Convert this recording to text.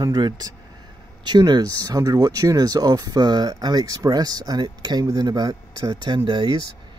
100 tuners, 100 watt tuners off AliExpress, and it came within about 10 days.